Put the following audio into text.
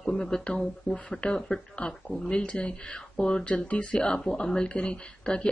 को मैं बताऊं वो फटाफट आपको मिल जाए और जल्दी से आप वो अमल करें ताकि।